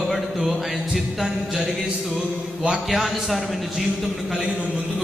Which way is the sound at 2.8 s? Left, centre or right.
Centre.